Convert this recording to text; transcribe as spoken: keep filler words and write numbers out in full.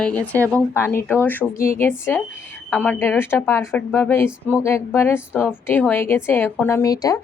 হয়ে গেছে এবং পানিটাও শুকিয়ে গেছে। আমার ঢেঁড়সটা পারফেক্টভাবে স্মোক একবারে সফটই হয়ে গেছে। এখন আমি এটা।